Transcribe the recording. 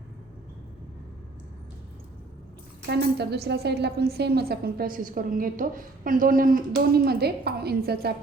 त्यानंतर दुसऱ्या साईडला पण सेमच आपण प्रोसेस करून घेतो, पण दोन्हीमध्ये पाव इंचाचा.